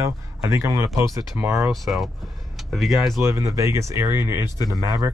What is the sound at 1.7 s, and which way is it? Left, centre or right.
Speech, centre.